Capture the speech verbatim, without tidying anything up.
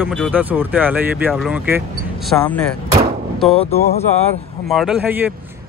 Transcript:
मौजूदा सूरत हाल है ये भी आप लोगों के सामने है। तो दो हज़ार मॉडल है ये।